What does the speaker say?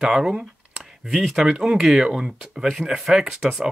darum, wie ich damit umgehe und welchen Effekt das auf